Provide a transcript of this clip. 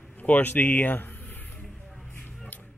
Of course, the